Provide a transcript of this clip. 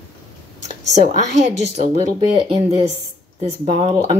So I had just a little bit in this bottle. I'm